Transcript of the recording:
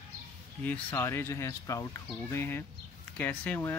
ये सारे जो हैं स्प्राउट हो गए हैं। कैसे हुए हैं?